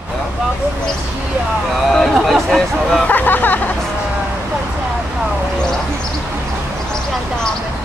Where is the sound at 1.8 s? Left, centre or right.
Centre.